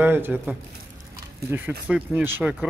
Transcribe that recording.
Это дефицитнейшая